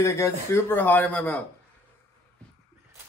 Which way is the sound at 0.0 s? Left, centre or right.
Centre.